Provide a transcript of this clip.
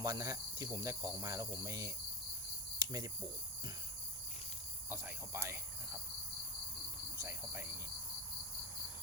วันนะฮะที่ผมได้ของมาแล้วผมไม่ได้ปลูก เอาใส่เข้าไปนะครับ ใส่เข้าไปอย่างนี้